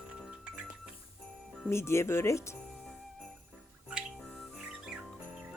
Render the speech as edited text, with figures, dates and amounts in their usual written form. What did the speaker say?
Midye börek.